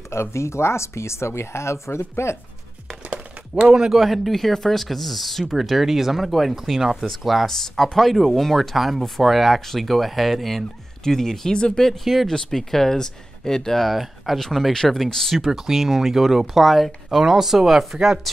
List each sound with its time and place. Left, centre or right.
0.6 s speech: left
3.6 s speech: centre
11.5 s speech: left
12.0 s speech: centre
12.3 s speech: centre
15.5 s speech: centre